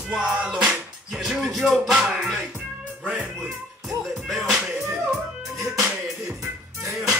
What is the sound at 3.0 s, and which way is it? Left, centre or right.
Speech, centre.